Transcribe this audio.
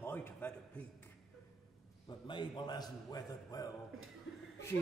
Might have had a peek, but Mabel hasn't weathered well. She